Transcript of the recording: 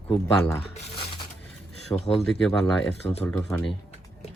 খুব বালা, সকল দিকে বালা এপসম সল্টর পানি।